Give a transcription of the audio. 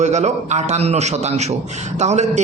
হয়ে গেল 58%। তাহলে।